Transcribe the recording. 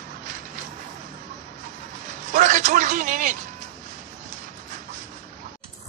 وراك تولديني نيت.